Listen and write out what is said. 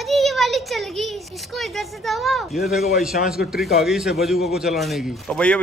ये वाली चल गई, इसको इधर से दबाओ। ये देखो भाई शांस को ट्रिक आ गई इसे बजूका को चलाने की। तो भाई अब।